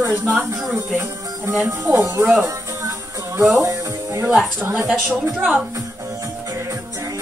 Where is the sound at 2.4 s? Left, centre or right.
Right.